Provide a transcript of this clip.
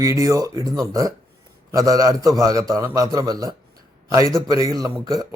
Video ഇടുന്നുണ്ട്. അത് അടുത്ത ഭാഗത്താണ്. മാത്രമല്ല, ഐതപ്പുരയിൽ നമുക്ക്